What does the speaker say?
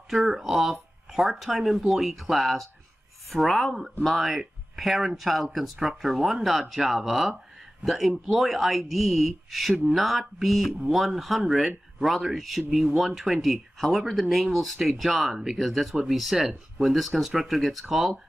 Of part-time employee class from my parent-child constructor 1.java, the employee ID should not be 100, rather it should be 120. However, the name will stay John because that's what we said. When this constructor gets called,